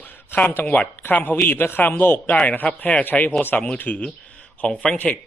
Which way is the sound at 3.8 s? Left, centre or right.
Left.